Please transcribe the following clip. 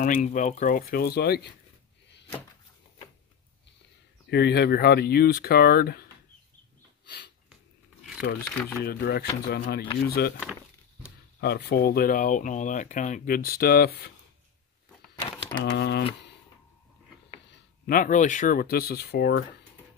Velcro, it feels like. Here you have your how to use card. So it just gives you directions on how to use it, how to fold it out, and all that kind of good stuff. Not really sure what this is for.